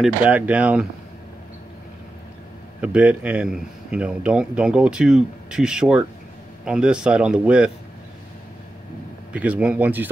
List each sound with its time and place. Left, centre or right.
0.0 s speech: centre
2.8 s speech: centre
9.3 s speech: centre